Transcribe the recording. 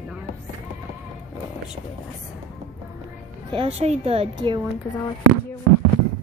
Knives. Oh, I'll show you this. Okay, I'll show you the deer one because I like the deer one.